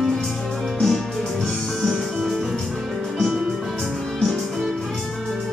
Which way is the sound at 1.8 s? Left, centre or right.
Centre.